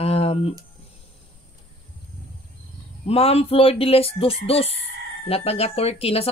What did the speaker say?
Ma'am Flor de Les Dos Dos na taga Turkey. Nasa